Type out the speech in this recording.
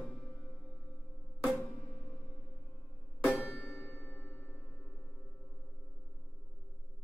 (no speech)